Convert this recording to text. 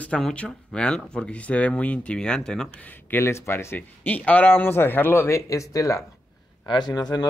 Gusta mucho, véanlo, porque sí se ve muy intimidante, ¿no? ¿Qué les parece? Y ahora vamos a dejarlo de este lado. A ver si no se nos